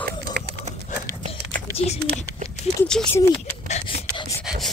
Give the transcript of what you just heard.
Chasing me. Freaking chasing me.